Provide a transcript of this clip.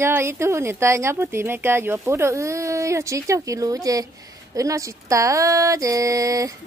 Giờ ít tu nè tay nhá bút tí mấy cái vừa bút đâu ư chỉ cho cái lúa chứ ư nó chỉ tớ chứ.